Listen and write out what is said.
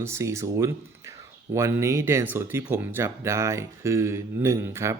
40 วันนี้เด่นสุดที่ผมจับได้คือ 1 ครับ